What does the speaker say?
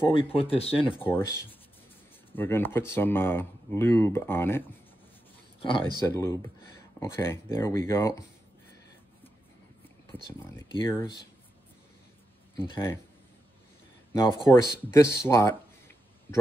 Before we put this in, of course, we're going to put some lube on it. Oh, I said lube. Okay, there we go. Put some on the gears. Okay. Now, of course, this slot